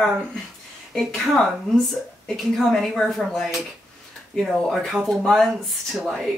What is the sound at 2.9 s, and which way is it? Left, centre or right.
Speech, centre.